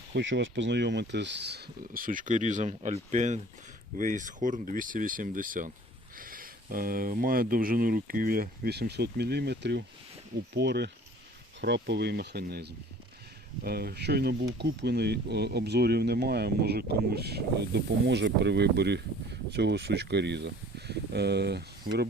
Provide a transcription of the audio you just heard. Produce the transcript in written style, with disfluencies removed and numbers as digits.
Хочу вас познайомити з сучкорізом Alpine Weisshorn 280. Має довжину руків'я 800 мм, упори, храповий механізм. Щойно був куплений, обзорів немає, може, комусь допоможе при виборі цього сучкоріза.